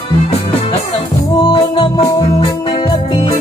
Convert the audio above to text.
At ang una mong nilapitan.